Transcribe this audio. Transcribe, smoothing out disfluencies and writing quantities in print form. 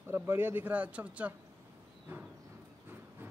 और अब बढ़िया दिख रहा है, अच्छा बच्चा।